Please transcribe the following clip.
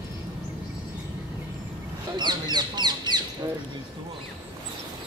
Ah, mais il a faim, hein. Ouais.